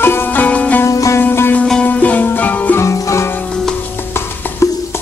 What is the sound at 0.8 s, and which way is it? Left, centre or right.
Music, left.